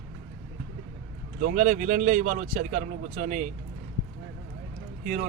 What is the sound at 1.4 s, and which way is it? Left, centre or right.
Speech, right.